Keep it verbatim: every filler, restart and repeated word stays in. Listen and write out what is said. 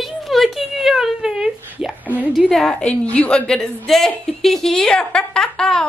You licking me on the face? Yeah, I'm gonna do that, and you are gonna stay here.